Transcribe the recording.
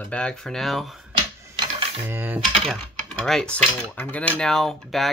The bag for now. And yeah, all right, so I'm gonna now bag.